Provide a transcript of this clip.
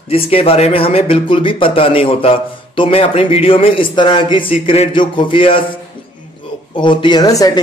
जिसके बारे में हमें बिल्कुल भी पता नहीं होता। तो मैं अपनी वीडियो में इस तरह की सीक्रेट जो खुफिया होती है ना सेटिंग।